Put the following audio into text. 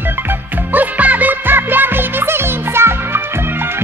Пусть падают капли, а мы веселимся.